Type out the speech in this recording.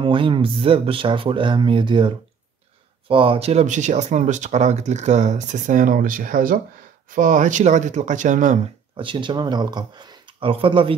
مهم بزاف باش تعرفوا الأهمية ديالو. فتي الا مشيتي أصلا باش تقرا قلت لك CCNA ولا شي حاجة، فهادشي اللي غادي تلقى تماما، هادشي تماما اللي غنلقاو. Alors فهاد la.